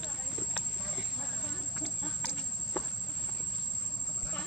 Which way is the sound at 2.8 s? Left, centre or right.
Left.